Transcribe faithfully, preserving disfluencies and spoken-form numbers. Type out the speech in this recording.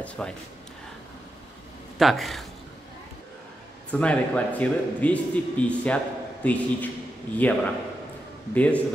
That's why. Так, цена этой квартиры двести пятьдесят тысяч евро. Без